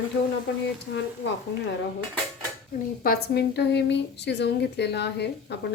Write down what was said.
ठेवून आपण हे छान वाफवून घेणार आहोत आणि 5 मिनटं हे मी शिजवून घेतलेलं आहे. आपण.